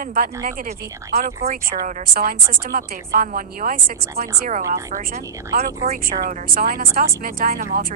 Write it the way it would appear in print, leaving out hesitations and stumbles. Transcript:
Button Negative E, Autokorrektur oder so ein System Update von One UI 6.0 auf Version, Autokorrektur oder so ein das mit deinem Alter.